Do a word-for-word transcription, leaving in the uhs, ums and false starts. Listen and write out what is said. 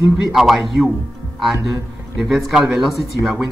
Simply our u and uh, the vertical velocity we are going.